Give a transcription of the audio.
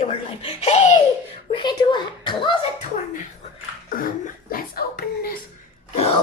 We're like, hey, we're gonna do a closet tour now. Let's open this.